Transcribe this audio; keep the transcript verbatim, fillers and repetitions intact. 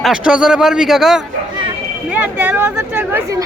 আষ্ট হাজারে পারবি কাকা? তেরো হাজার টাকা।